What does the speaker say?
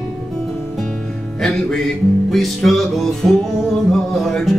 And we struggle for our